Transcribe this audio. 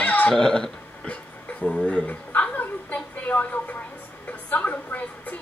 For real. I know you think they are your friends, but some of them friends.